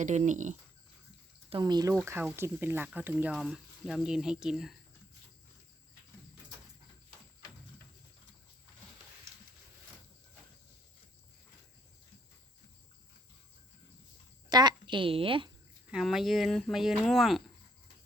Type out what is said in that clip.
เดินหนี ต้องมีลูกเขากินเป็นหลักเขาถึงยอมยืนให้กิน จ๊ะเอ๋เอามายืนง่วง